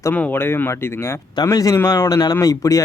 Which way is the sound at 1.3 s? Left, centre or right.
Left.